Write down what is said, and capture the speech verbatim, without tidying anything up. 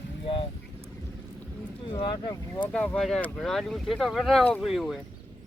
યાર, ઊંચી વાતે બોગા પડ્યા ભલાડું છે તો કરાવો પડ્યું હોય.